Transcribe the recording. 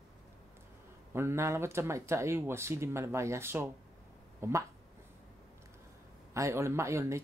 O lena lava tamaitai ua sili ma le vaiaso o ma'i. Ae o le ma'i o lenei.